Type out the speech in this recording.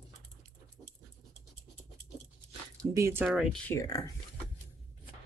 Beads are right here.